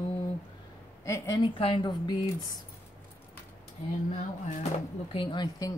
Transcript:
Any kind of beads. And now I'm looking, I think.